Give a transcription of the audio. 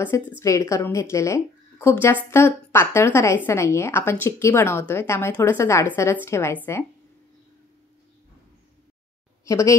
व्यवस्थित स्प्रेड करून घेतलेलं आहे. खूप जास्त पातळ करायचं नाहीये, आपण चिक्की बनवतोय त्यामुळे थोडंसं जाडसरच ठेवायचं आहे. हे बघा.